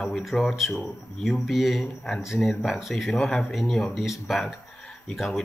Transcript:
Withdraw to UBA and Zenith Bank. So if you don't have any of these bank, you can